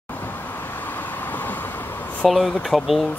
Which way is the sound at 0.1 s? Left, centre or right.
Left.